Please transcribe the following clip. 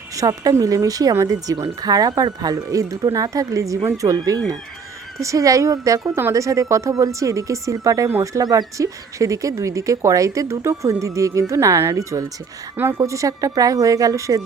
সবটা মিলেমিশেই আমাদের জীবন, খারাপ আর ভালো এই দুটো না থাকলে জীবন চলবেই না। তো সে যাই হোক, দেখো তোমাদের সাথে কথা বলছি, এদিকে শিলপাটায় মশলা বাটছি, সেদিকে দুই দিকে কড়াইতে দুটো খুন্তি দিয়ে কিন্তু নাড়ানাড়ি চলছে। আমার কচু শাকটা প্রায় হয়ে গেল সেদ্ধ।